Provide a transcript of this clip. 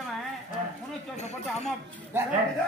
உணர்ச்சி வசப்பட்டு அம்மா.